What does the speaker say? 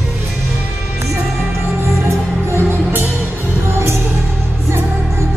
Золотыми руками просто.